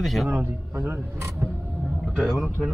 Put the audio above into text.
Wis ya. Udah ya ngono.